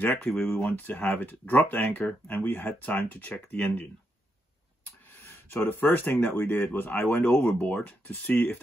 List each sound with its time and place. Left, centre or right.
0.0 s speech: left
5.5 s speech: left